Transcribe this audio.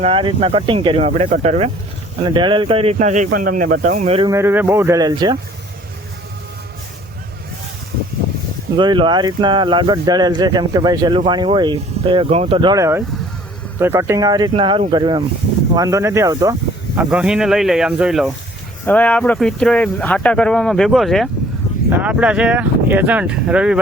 આ રીતના કટિંગ કર્યું આપણે કટરવે. અને ઢેળેલ કઈ રીતના છે એ પણ તમને બતાવું. મેરું મેરું એ બહુ ઢળેલ છે, જોઈ લો. આ રીતના લાગત ઢળેલ છે, કેમ કે ભાઈ સહેલું પાણી હોય તો એ ઘઉં તો ઢળે હોય, તો એ કટિંગ આ રીતના સારું કર્યું એમ, વાંધો નથી આવતો. આ ઘહીને લઈ લઈએ, આમ જોઈ લો. હવે આપણો મિત્રો એ હાટા કરવામાં ભેગો છે. આપણા છે એજન્ટ રવિભાઈ.